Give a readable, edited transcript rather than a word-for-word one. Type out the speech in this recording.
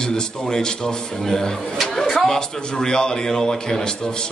Of the Stone Age stuff and Masters of Reality and all that kind of stuff.